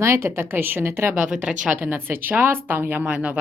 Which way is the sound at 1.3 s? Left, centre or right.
Centre.